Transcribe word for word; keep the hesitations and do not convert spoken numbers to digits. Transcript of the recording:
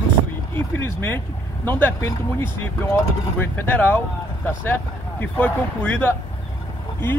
Uruçuí. Infelizmente, não depende do município, é uma obra do governo federal, tá certo? Que foi concluída em